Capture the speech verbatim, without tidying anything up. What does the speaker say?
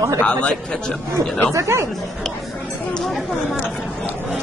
I like ketchup, you know? It's okay.